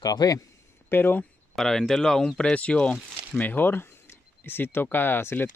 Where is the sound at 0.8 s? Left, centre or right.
Left.